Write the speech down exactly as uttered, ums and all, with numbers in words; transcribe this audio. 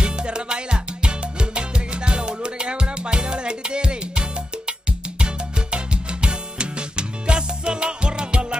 බිත්තර බයිලා මුළු බිත්තරකින් දාලා ඔළුවට ගැහුවනම් බයිලවල හැටි තේරෙයි. ගස්සලා ඔරවලා.